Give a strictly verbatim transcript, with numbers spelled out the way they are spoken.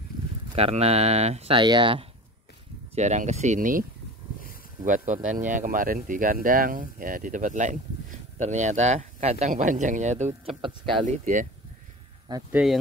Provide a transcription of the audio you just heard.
Karena saya jarang kesini, buat kontennya kemarin di kandang ya, di tempat lain. Ternyata kacang panjangnya itu cepat sekali dia. Ada yang.